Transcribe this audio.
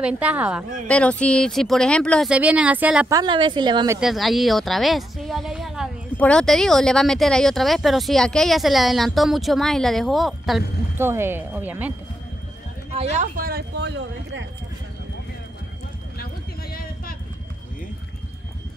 Ventaja va. Pero si por ejemplo se vienen hacia la par, la vez y le va a meter allí otra vez. Sí, yo le di a la vez. Por eso te digo, le va a meter ahí otra vez, pero si aquella se le adelantó mucho más y la dejó, tal, entonces, obviamente. Allá afuera el pollo, ¿ves? La última ya de papi. Sí.